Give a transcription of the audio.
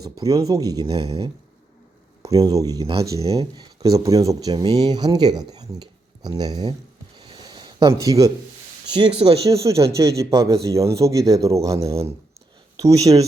불연속이긴 해. 불연속이긴 하지. 그래서 불연속점이 한 개가 돼, 한 개. 맞네. 다음 디귿. GX가 실수 전체의 집합에서 연속이 되도록 하는 두 실수.